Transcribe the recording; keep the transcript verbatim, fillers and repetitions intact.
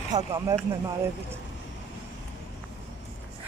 Փակ ա, մեռնեմ արևից։